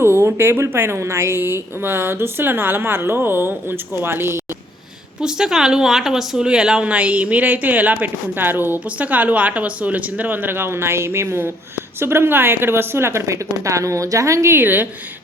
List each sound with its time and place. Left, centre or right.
0.0 s a woman's voice: right
5.2 s a woman's voice: centre; by 14.8 s right